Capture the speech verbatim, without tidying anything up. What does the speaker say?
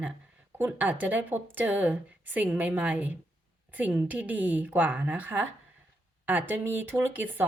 คุณอาจจะได้พบเจอสิ่งใหม่ๆ สิ่งที่ดีกว่านะคะ อาจจะมีธุรกิจ